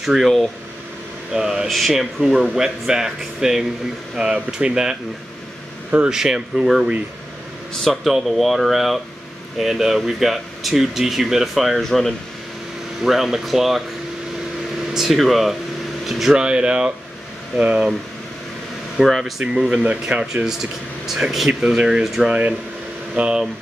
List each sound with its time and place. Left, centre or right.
0.0 s speech: centre
6.0 s speech: centre
15.0 s speech: centre
16.3 s speech: centre
19.0 s speech: centre
19.4 s speech: centre
21.1 s speech: centre
22.0 s speech: centre
23.1 s speech: centre